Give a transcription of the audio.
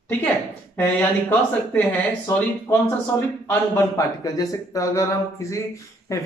ठीक है, यानी कह सकते हैं सॉलिड, कौन सा solid? Unburnt particle. जैसे अगर हम किसी